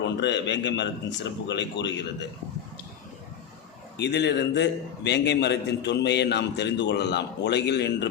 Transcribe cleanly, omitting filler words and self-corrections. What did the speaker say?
ஒன்று வேங்கை மரத்தின் சிறப்புகளை கூறுகிறது. இதிலிருந்து வேங்கை மரத்தின் தொன்மையை நாம் தெரிந்து கொள்ளலாம். உலகில் இன்று